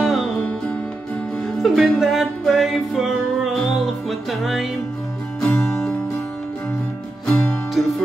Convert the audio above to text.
Been that way for all of my time. Till